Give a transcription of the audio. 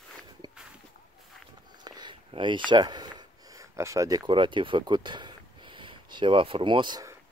Aici, așa decorativ făcut, ceva frumos.